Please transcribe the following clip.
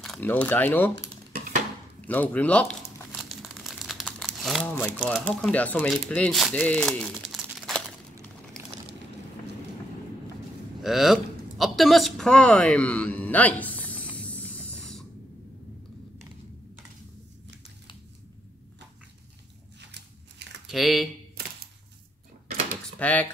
No Dino. No Grimlock. Oh my god, how come there are so many planes today? Optimus Prime! Nice! Okay. Next pack.